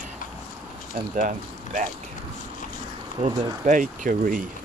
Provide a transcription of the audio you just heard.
And then back to the bakery.